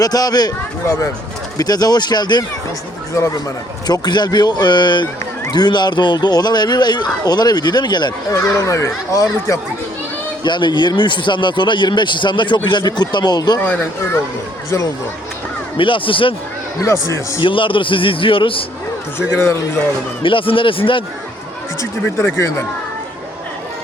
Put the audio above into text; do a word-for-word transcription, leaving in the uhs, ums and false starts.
Murat abi, Buyur abim. Bitez'e hoş geldin. Hoş bulduk güzel abim benim. Çok güzel bir e, düğün ardı oldu. Olan evi, ev, olan evi değil mi gelen? Evet, oranın evi. Ağırlık yaptık. Yani yirmi üç Nisan'dan sonra yirmi beş Nisan'da çok güzel bir kutlama oldu. Aynen öyle oldu. Güzel oldu. Milaslısın. Milaslıyız. Yıllardır sizi izliyoruz. Teşekkür ederim güzel abim benim. Milas'ın neresinden? Küçük Dibitlere köyünden.